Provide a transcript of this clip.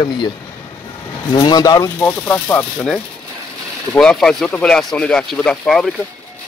Mia. Não mandaram de volta para a fábrica, né? Eu vou lá fazer outra avaliação negativa da fábrica.